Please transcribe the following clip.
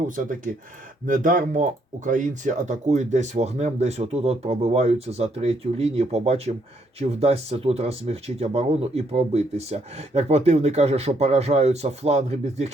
Все-таки недармо українці атакують десь вогнем, десь отут от пробиваються за третю лінію. Побачимо, чи вдасться тут розмягчити оборону і пробитися. Як противник каже, що поражаються фланги без.